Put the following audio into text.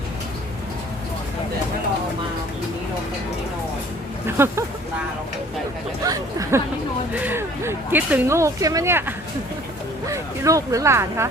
แต่ถ้าเราเอามาคืนนี้เราคงไม่ได้นอน ตาเราคงใจกัน คิดถึงลูกใช่ไหมเนี่ย ลูกหรือหลานคะ?